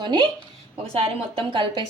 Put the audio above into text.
ఒకసారి మొత్తం కలిపేసి.